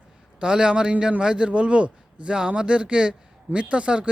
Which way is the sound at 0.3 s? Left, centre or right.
Centre.